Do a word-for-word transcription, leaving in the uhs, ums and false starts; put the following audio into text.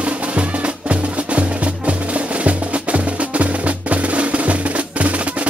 (no speech)